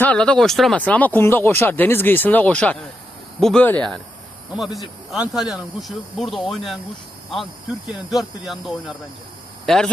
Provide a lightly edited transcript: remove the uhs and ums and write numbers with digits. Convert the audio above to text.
Tarlada koşturamazsın ama kumda koşar, deniz kıyısında koşar. Evet. Bu böyle yani. Ama bizim Antalya'nın kuşu, burada oynayan kuş Türkiye'nin dört bir yanında oynar bence. Erzurum.